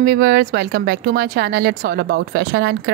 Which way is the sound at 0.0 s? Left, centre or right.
Right.